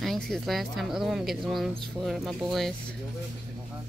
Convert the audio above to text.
I ain't see this last time. Other one, get these ones for my boys.